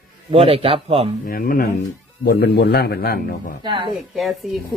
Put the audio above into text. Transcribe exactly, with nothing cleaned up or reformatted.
บ่ได้กลับพร้อม แม่นมันนั่นบนเป็นบนล่างเป็นล่างเนาะพ่อ จ้า เลขแค่สี่